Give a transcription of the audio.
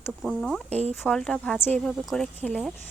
গুরুত্বপূর্ণ। এই ফলটা ভাজে এভাবে করে খেলে।